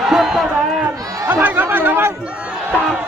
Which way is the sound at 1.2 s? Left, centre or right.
Right.